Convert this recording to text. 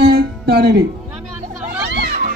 Tanibi.